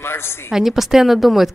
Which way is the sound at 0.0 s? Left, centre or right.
Left.